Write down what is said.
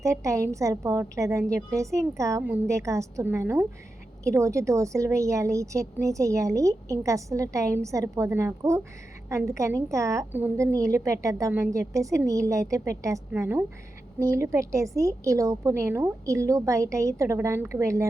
Time సరిపోవట్లేదు అని చెప్పేసి ఇంకా ముందే కాస్తున్నాను. ఈరోజు దోశలు వేయాలి, చట్నీ చేయాలి, ఇంకా అస్సలు టైం సరిపోదు నాకు. అందుకని ఇంకా ముందు నీళ్ళు పెట్టేద్దామని చెప్పేసి నీళ్ళు అయితే పెట్టేస్తున్నాను. నీళ్ళు పెట్టేసి ఈలోపు నేను ఇల్లు బయట అయి తుడవడానికి వెళ్ళాను.